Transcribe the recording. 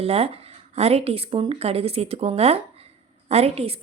இதில் அரை டீஸ்பூன் கடுகு சேர்த்துக்கோங்க. அரை டீஸ்பூன்.